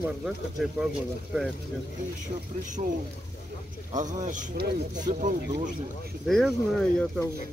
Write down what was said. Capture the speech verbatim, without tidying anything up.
Да, какая погода, тает все. Ты еще пришел, а знаешь, сыпал дождик. Да я знаю, я там.